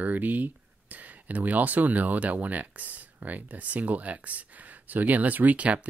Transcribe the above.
30. And then we also know that one x, right? That single x. So again, let's recap.